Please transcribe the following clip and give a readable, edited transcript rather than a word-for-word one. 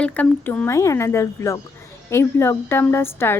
Welcome to my another vlog. এই ভ্লগটা আমরা start.